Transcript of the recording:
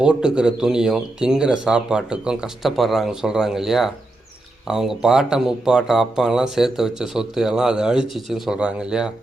போட்டுக்கிற துணியும் திங்கிற சாப்பாட்டுக்கும் கஷ்டப்படுறாங்கன்னு சொல்கிறாங்க இல்லையா? அவங்க பாட்டை முப்பாட்டம் அப்பாலாம் சேர்த்து வச்ச சொத்து எல்லாம் அதை அழிச்சிச்சின்னு சொல்கிறாங்க இல்லையா?